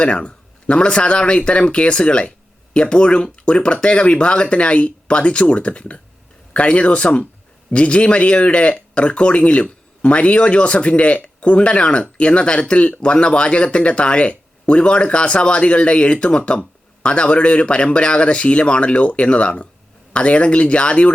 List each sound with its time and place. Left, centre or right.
0.0 s speech: centre